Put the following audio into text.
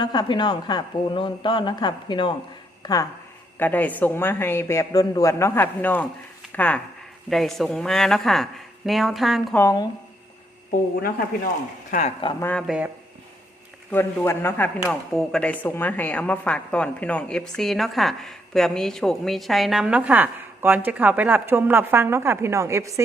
นะคะพี่น้องค่ะ ปูโนนต้อนนะคะพี่น้องค่ะ ก็ได้ส่งมาให้แบบด่วนๆเนาะค่ะพี่น้องค่ะ ได้ส่งมาเนาะค่ะ แนวทางของ ปูเนาะค่ะพี่น้องค่ะ ก็มาแบบ ด่วนๆเนาะค่ะพี่น้องปูก็ได้ส่งมาให้เอามาฝากตอนพี่น้อง FC เนาะค่ะเพื่อมีโชคมีชัยนำเนาะค่ะ ก่อนจะเข้าไปรับชมรับฟังเนาะค่ะพี่น้อง FC